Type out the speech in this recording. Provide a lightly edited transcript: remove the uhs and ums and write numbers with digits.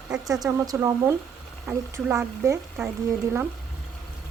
1 চা চামচ লবণ, আর একটু লাগবে তাই দিয়ে দিলাম।